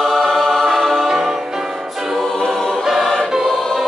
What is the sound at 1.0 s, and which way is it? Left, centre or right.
Music, centre.